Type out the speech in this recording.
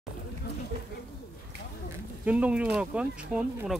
윤동주 문학관 초원 문학.